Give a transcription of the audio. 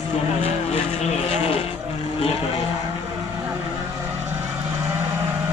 Suomen Pietari.